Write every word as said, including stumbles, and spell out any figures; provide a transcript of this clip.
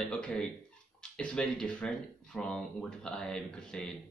Okay, it's very different from what I we could say.